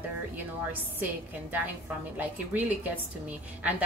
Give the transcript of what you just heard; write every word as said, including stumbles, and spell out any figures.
you know, are sick and dying from it. Like, it really gets to me. And